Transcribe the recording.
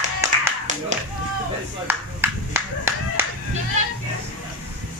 Keep it up.